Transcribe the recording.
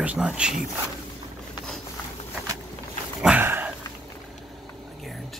It's not cheap. I guarantee.